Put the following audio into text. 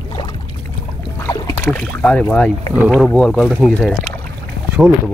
আরে ভাই বড় বল গলদা চিংড়ি সাইড 16 তো।